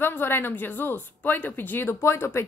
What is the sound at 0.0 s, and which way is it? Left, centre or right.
Speech, left.